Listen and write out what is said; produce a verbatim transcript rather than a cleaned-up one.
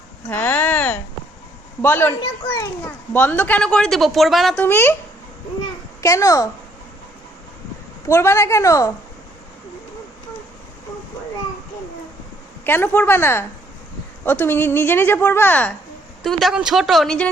হ্যাঁ বলো। বন্ধ কেন করে দেবো? পড়বা না তুমি? কেন পড়বা না? কেন কেন পড়বা না? ও তুমি নিজে নিজে পড়বা? তুমি তো এখন ছোট, নিজে।